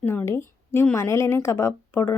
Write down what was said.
ನೋಡಿ, ನೀವು ಮನೇಲೇ ಕಬಾಬ್ ಪೌಡ್ರ್.